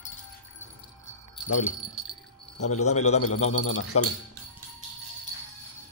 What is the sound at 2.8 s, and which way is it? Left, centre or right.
Speech, centre.